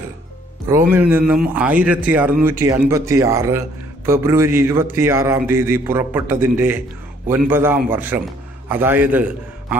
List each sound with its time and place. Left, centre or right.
0.7 s a man's voice: centre